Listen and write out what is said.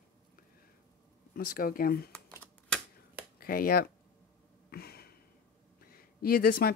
Let's go again. Okay, yep. Yeah, this might